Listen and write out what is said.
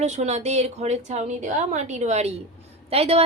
সোনাদের খড়ের ছাউনি দেওয়া মাটির বাড়ি। তাই দেওয়া।